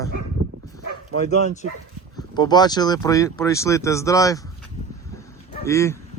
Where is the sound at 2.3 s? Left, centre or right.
Centre.